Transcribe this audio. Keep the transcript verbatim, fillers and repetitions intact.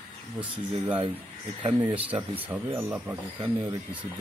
বলছি যে যাই, এখানে এস্টাবলিশ হবে, আল্লাহ পাক এখানে ওরে কিছু।